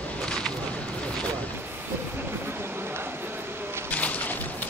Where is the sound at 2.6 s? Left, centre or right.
Right.